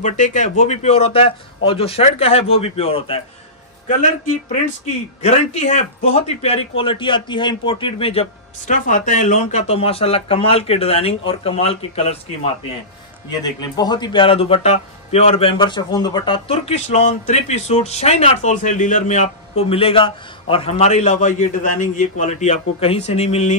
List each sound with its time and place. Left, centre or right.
0.0 s a man's voice: left
5.2 s a man's voice: left
13.3 s a man's voice: centre